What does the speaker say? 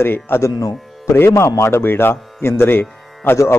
ಅದನ್ನು ಪ್ರೇಮ ಮಾಡಬೇಡ ಎಂದರೆ ಅದು.